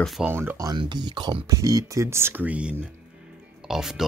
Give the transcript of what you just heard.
Found on the completed screen of